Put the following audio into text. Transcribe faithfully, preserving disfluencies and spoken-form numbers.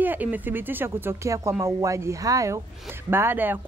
Imethibitisha kutokea kwa mauaji hayo baada ya.